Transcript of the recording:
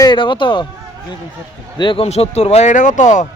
এটা কত? যেরকম 70। ভাই এটা কত?